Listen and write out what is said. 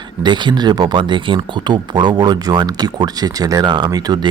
দেখেন রে বাবা দেখেন, কত বড় বড় জোয়ানকি করছে ছেলেরা। আমি তো।